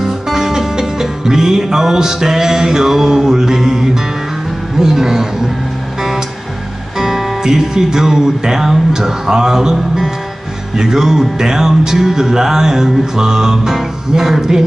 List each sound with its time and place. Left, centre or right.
0.0 s music: centre
7.0 s music: centre